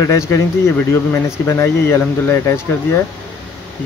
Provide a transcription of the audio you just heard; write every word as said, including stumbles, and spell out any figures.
Attach करी थी, ये वीडियो भी मैंने इसकी बनाई है, ये अल्हम्दुलिल्लाह अटैच कर दिया है।